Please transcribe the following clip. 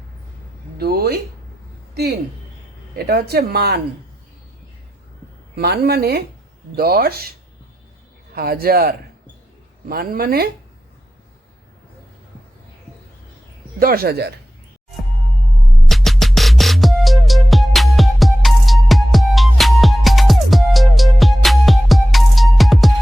2 3। এটা হচ্ছে মান। মান মানে 10,000। মান মানে 10,000।